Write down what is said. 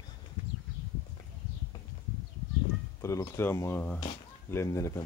Prelucrăm lemnele.